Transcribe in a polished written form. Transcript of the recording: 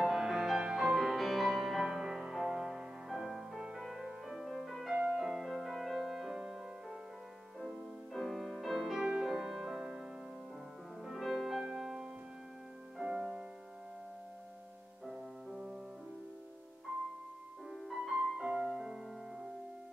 (no speech)